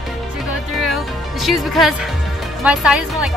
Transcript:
To go through the shoes because my sizes were like